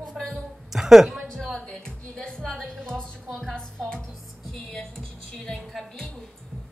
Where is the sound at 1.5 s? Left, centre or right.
Centre.